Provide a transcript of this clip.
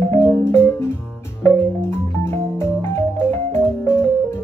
(no speech)